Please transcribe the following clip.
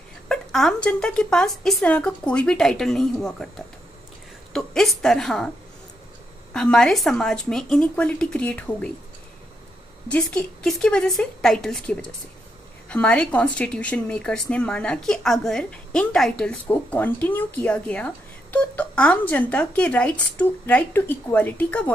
But आम जनता के पास इस तरह का कोई भी टाइटल नहीं हुआ करता था। तो इस तरह हमारे समाज में इनइक्वालिटी क्रिएट हो गई, जिसकी किसकी वजह से? टाइटल्स की वजह से। हमारे कॉन्स्टिट्यूशन मेकर्स ने माना कि अगर इन टाइटल्स को कंटिन्यू किया गया तो आम जनता के right to equality का।